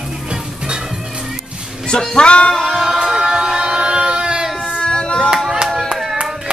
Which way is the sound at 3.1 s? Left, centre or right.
Right.